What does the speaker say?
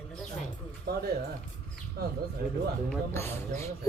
To đấy hả? Nó sợi đũa.